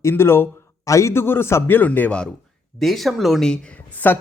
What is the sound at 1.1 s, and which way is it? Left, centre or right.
Speech, left.